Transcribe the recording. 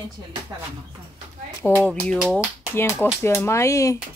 Chelita la masa. Obvio. ¿Quién coció el maíz?